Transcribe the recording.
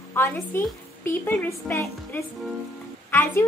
Honestly, people respect as you.